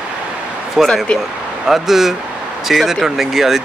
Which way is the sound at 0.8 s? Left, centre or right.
Centre.